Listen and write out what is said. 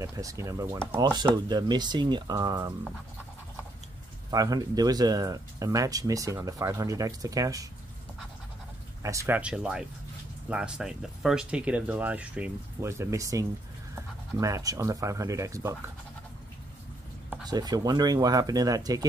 That pesky number one. Also, the missing 500. There was a match missing on the 500 extra cash. I scratched it live last night. The first ticket of the live stream was the missing match on the 500X book. So if you're wondering what happened to that ticket,